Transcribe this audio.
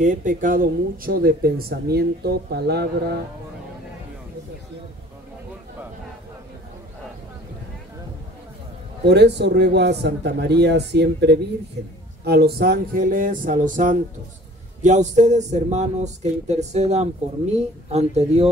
He pecado mucho de pensamiento, palabra. Por eso ruego a Santa María siempre Virgen, a los ángeles, a los santos, y a ustedes, hermanos, que intercedan por mí ante Dios.